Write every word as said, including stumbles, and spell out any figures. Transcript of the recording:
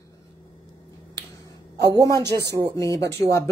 A woman just wrote me, but you are.